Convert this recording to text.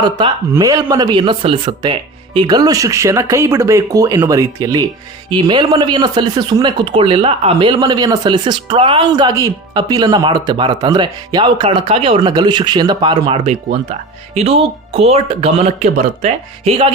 ಭಾರತ ಮೇಲ್ಮನವಿಯನ್ನು ಸಲ್ಲಿಸುತ್ತೆ, ಈ ಗಲ್ಲು ಶಿಕ್ಷೆಯನ್ನು ಕೈ ಬಿಡಬೇಕು ಎನ್ನುವ ರೀತಿಯಲ್ಲಿ. ಈ ಮೇಲ್ಮನವಿಯನ್ನು ಸಲ್ಲಿಸಿ ಸುಮ್ಮನೆ ಕುತ್ಕೊಳ್ಳಿಲ್ಲ. ಆ ಮೇಲ್ಮನವಿಯನ್ನು ಸಲ್ಲಿಸಿ ಸ್ಟ್ರಾಂಗ್ ಆಗಿ ಅಪೀಲನ್ನು ಮಾಡುತ್ತೆ ಭಾರತ. ಅಂದ್ರೆ ಯಾವ ಕಾರಣಕ್ಕಾಗಿ ಅವ್ರನ್ನ ಗಲ್ಲು ಶಿಕ್ಷೆಯಿಂದ ಪಾರು ಮಾಡಬೇಕು ಅಂತ. ಇದು ಕೋರ್ಟ್ ಗಮನಕ್ಕೆ ಬರುತ್ತೆ. ಹೀಗಾಗಿ.